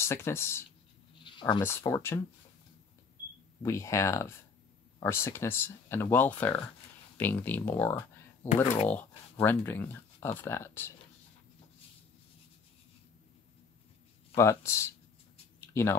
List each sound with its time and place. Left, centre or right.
0.0 s speech: centre
1.2 s a sound: centre
1.9 s speech: centre
3.6 s speech: centre
14.3 s speech: centre